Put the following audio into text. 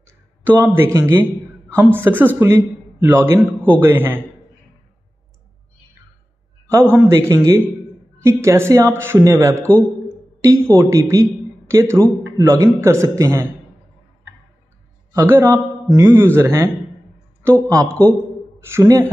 तो आप देखेंगे हम सक्सेसफुली लॉगिन हो गए हैं। अब हम देखेंगे कि कैसे आप शून्य वेब को TOTP के थ्रू लॉगिन कर सकते हैं। अगर आप न्यू यूज़र हैं तो आपको शून्य।